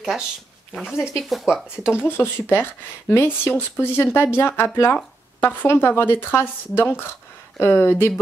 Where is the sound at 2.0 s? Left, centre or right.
Left.